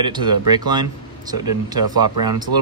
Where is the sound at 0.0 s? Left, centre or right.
Centre.